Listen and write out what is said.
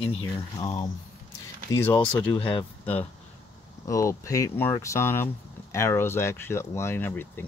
In here, these also do have the little paint marks on them, arrows actually that line everything.